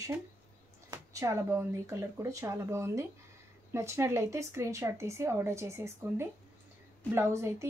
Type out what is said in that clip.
చాలా బాగుంది. ఈ కలర్ కూడా చాలా బాగుంది. నచ్చినట్లయితే స్క్రీన్ షాట్ తీసి ఆర్డర్ చేసేసుకోండి. బ్లౌజ్ అయితే.